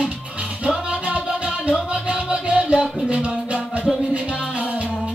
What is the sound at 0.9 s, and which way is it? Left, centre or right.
Music, right.